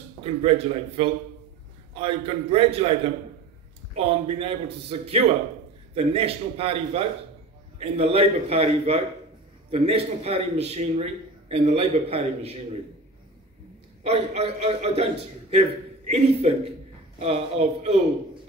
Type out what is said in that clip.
Congratulate Phil. I congratulate him on being able to secure the National Party vote and the Labour Party vote, the National Party machinery and the Labour Party machinery. I don't have anything of ill